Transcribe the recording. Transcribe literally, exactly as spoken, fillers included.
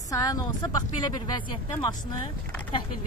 Sayan olsa, bax belə bir vəziyyətdə maşını təhvil.